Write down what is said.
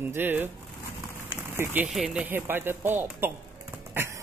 Do to get hit by the ball. Boom.